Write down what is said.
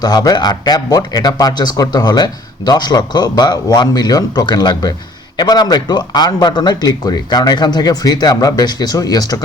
হবে। আর ট্যাপবট এটা পারচেস করতে হলে 10 লক্ষ বা 1 মিলিয়ন টোকেন লাগবে। এবার আমরা একটু আর্ন বাটনে ক্লিক করি, কারণ এখান থেকে ফ্রিতে আমরা বেশ কিছু ইয়েস টোকেন।